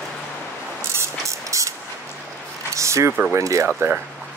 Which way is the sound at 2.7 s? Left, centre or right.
Right.